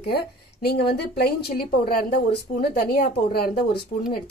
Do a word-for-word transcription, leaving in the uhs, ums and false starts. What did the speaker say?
நீங்கள் வந்து plain chilli பவுடராக இருந்தால் ஒரு ஸ்பூனு, தனியா பவுடராக இருந்தால் ஒரு ஸ்பூன் எடுத்து.